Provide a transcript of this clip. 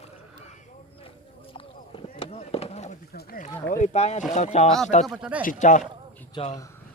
Tsis tau tso, tsis tso. Tsis tso.